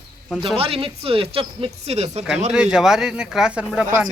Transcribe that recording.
ಜವಾರಿ mix, HF mix ಇದೆ sir. Country ಜವಾರಿನೇ cross ಅನ್ಬಿಡಪ್ಪ.